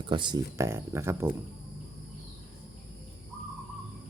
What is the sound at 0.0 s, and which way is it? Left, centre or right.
Speech, centre.